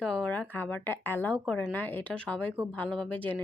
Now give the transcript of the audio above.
ওরা খাবারটা অ্যালাউ করে না, এটা সবাই খুব ভালোভাবে জেনে।